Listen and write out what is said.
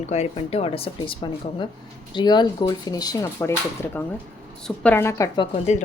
Enquiry பண்ணிட்டு ஆர்டர்ஸை place பண்ணிக்கோங்க. Real gold finishing அப்படியே கொடுத்துருக்காங்க. சூப்பரான கட் ஒர்க் வந்து இதில்.